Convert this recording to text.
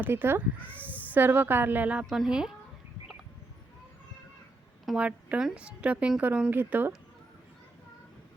तिथं सर्व कारल्याला आपण हे वाटण स्टफिंग करून घेतो.